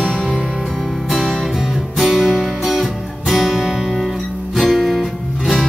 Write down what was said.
(no speech)